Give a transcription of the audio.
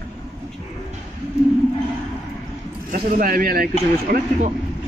Tässä tulee mieleen kysymys, oletteko